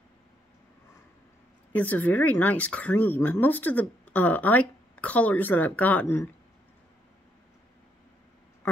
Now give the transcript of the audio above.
It's a very nice cream. Most of the eye colors that I've gotten